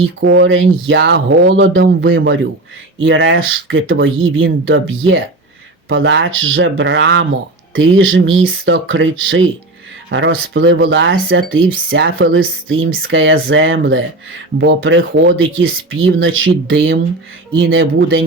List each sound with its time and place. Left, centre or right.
0.2 s speech: right